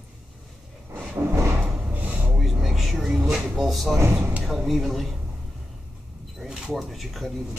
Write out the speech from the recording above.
Always make sure you look at both sides and cut them evenly. It's very important that you cut evenly.